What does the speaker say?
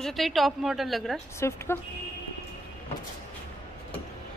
मुझे तो ये टॉप मॉडल लग रहा है स्विफ्ट का।